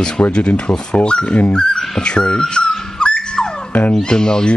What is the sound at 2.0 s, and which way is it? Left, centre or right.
Dog, left.